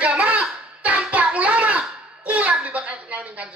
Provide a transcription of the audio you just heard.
Agama tanpa ulama kurang di bakal kenal ning Kanjeng.